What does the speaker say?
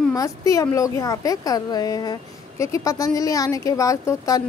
मस्ती हम लोग यहाँ पे कर रहे हैं, क्योंकि पतंजलि आने के बाद तो तन।